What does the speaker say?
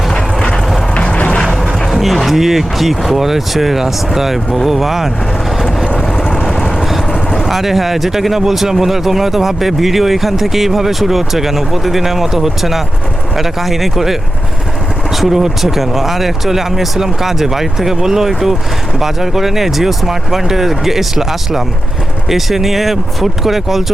কি দিয়ে কি করেছে রাস্তায় ভগবান। আরে হ্যাঁ, যেটা কিনা বলছিলাম বন্ধুরা, তোমরা হয়তো ভাববে ভিডিও এখান থেকে এইভাবে শুরু হচ্ছে কেন, প্রতিদিনের মতো হচ্ছে না, একটা কাহিনী করে শুরু হচ্ছে কেন। আর অ্যাকচুয়ালি আমি এসেছিলাম কাজে, বাড়ির থেকে বললো একটু বাজার করে নিয়ে জিও স্মার্ট পয়েন্টে আসলাম, এসে নিয়ে ফুট করে কল।